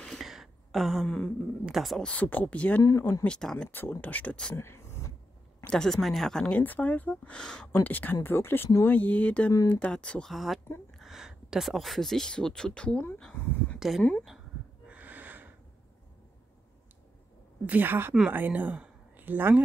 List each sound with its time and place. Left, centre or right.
0.0 s a sound: centre
1.7 s speech: centre
2.0 s speech: centre
2.8 s speech: left
3.3 s speech: centre
3.7 s speech: left
4.6 s a sound: left
5.7 s speech: centre
6.6 s speech: left
10.3 s speech: centre
13.4 s a sound: left
13.7 s speech: centre
14.9 s snort: right
17.6 s speech: right